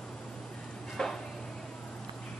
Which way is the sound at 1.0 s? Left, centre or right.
Centre.